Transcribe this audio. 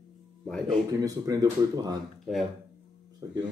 Mas... O que me surpreendeu foi o torrado. É. Isso aqui não.